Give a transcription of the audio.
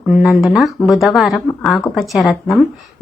ఉన్నందున బుధవారం ఆకుపచ్చ రత్నం.